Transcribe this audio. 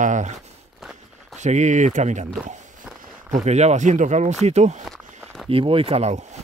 Seguir caminando, porque ya va haciendo calorcito y voy calao.